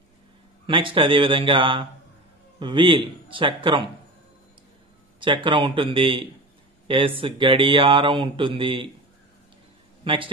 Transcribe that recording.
Next అదేవిధంగా wheel, చక్రం, చక్రం ఉంటుంది. ఎస్, గడియారం ఉంటుంది. నెక్స్ట్.